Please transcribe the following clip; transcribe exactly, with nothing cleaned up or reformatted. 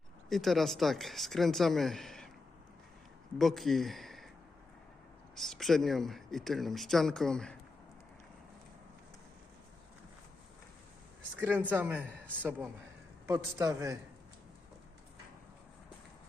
I teraz tak, skręcamy boki z przednią i tylną ścianką. Skręcamy z sobą podstawy.